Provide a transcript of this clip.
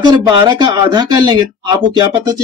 अगर 12 का आधा कर लेंगे तो आपको क्या पता चलेगा?